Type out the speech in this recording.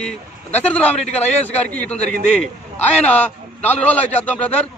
దశరథ రామిరెడ్డి గారు ఐఏఎస్ గారికి ఇవ్వడం జరిగింది. ఆయన 4 రోజులు చేద్దాం బ్రదర్.